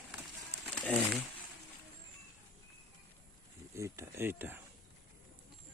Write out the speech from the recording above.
এইটা।